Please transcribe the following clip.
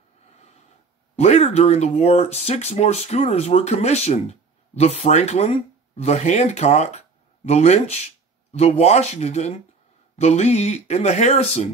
Later during the war, 6 more schooners were commissioned: the Franklin, the Hancock, the Lynch, the Washington, the Lee, and the Harrison.